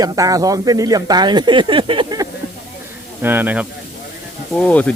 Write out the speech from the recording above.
ลี่ยมตาทองเส้นนี้เหลี่ยมตาเลย นะครับ โอ้สุด